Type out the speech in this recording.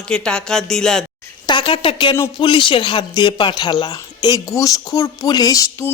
টাকা দিলা, টাকাটা কেন পুলিশের হাত দিয়ে পাঠালা? এই ঘুষখোর পুলিশ।